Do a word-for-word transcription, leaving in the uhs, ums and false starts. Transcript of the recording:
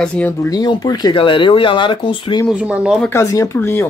Casinha do Leon, porque, galera, eu e a Lara construímos uma nova casinha pro Leon.